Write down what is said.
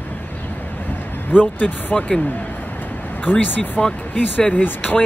Wilted fucking greasy fuck. He said his